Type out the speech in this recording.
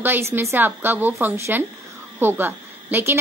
इसमें से आपका वो फंक्शन होगा। लेकिन।